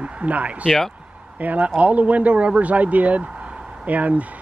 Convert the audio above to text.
nice. Yeah. And all the window rubbers I did, and